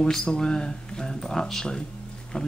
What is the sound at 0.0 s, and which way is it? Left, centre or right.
Speech, centre.